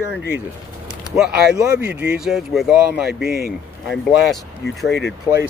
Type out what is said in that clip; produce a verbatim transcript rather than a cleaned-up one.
In Jesus. Well, I love you, Jesus, with all my being. I'm blessed you traded places.